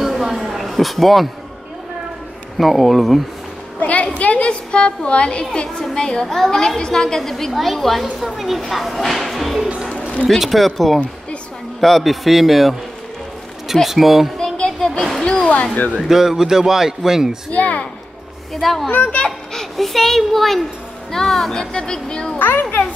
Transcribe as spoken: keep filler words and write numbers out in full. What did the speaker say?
Just one. Not all of them. Get, get this purple one if it's a male, and if it's not, get the big blue one. So many fat ones. Which purple one? This one here. That'll be female. Too but small. Then get the big blue one. The with the white wings. Yeah. Get that one. No, get the same one. No, get the big blue one. I'm gonna.